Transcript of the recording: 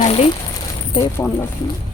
అండి. అంటే ఫోన్లో వస్తుంది.